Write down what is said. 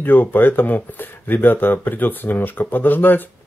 Поэтому, ребята, придется немножко подождать.